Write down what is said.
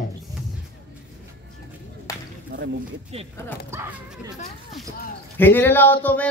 Remove it. Hinilalaw to.